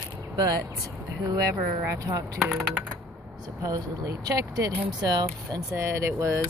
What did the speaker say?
But whoever I talked to supposedly checked it himself and said it was